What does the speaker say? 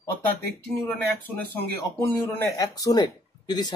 অর্থাৎ একটি নিউরনের অ্যাক্সনের সঙ্গে অপর নিউরনের অ্যাক্সনের যদি